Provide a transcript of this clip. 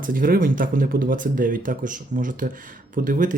Гривень, так вони по 29. Також можете подивитися.